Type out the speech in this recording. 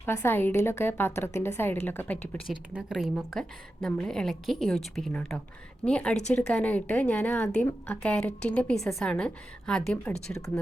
അപ്പോൾ ആ സൈഡിലൊക്കെ, പാത്രത്തിന്റെ സൈഡിലൊക്കെ പറ്റി പിടിച്ചിരിക്കുന്ന ക്രീമൊക്കെ നമ്മൾ ഇളക്കി യോജിപ്പിക്കണം കേട്ടോ. ഇനി അടിച്ചെടുക്കാനായിട്ട് ഞാൻ ആദ്യം ആ ക്യാരറ്റിന്റെ പീസസാണ് ആദ്യം അടിച്ചെടുക്കുന്നത്.